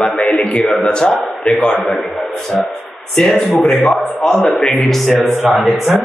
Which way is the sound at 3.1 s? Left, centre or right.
Centre.